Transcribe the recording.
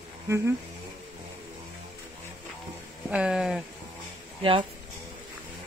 Mhm. Ja.